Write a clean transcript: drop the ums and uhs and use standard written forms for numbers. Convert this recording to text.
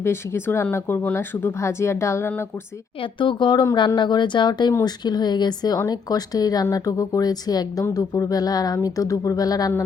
বেশি কিছু রান্না করব না, শুধু ভাজি আর ডাল রান্না করছি। এত গরম, রান্নাঘরে যাওয়াটাই মুশকিল হয়ে গেছে। অনেক কষ্টে এই রান্নাটুকু করেছি একদম দুপুরবেলা। আর আমি তো দুপুরবেলা রান্না